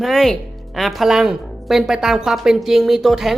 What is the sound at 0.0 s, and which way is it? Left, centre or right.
A woman's voice, centre.